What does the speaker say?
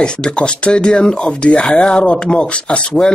The custodian of the Yahaya Road Mosque, as well.